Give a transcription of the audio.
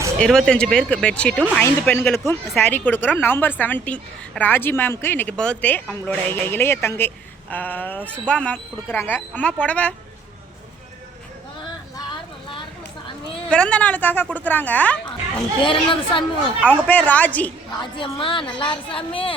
25 பேருக்கு பெட்ஷீட்டும் 5 பெண்களுக்கும் saree கொடுக்குறோம். நவம்பர் 17 ராஜி மேம்க்கு இன்றைக்கி பர்த்டே. அவங்களோட இளைய தங்கை சுபா மேம் கொடுக்குறாங்க. அம்மா புடவை பிறந்த நாளுக்காக கொடுக்குறாங்க. அவங்க பேர் என்ன சாமி? அவங்க பேர் ராஜி. ராஜி அம்மா, நல்லா இரு சாமி.